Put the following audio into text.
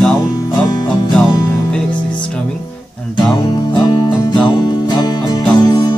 Down, up, up, down. Okay, strumming and down, up, up, down, up, up, down.